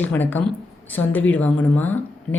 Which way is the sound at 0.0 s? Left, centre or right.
Centre.